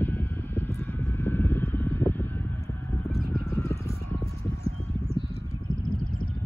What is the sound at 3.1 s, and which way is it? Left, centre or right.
Vehicle, centre.